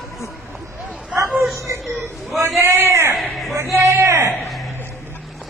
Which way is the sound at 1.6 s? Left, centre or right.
Right.